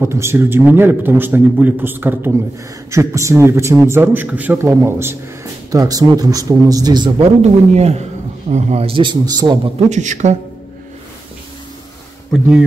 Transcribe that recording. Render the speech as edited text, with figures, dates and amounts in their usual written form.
Потом все люди меняли, потому что они были просто картонные. Чуть посильнее потянуть за ручку, и все отломалось. Так, смотрим, что у нас здесь за оборудование. Ага, здесь у нас слаботочечка. Под нее.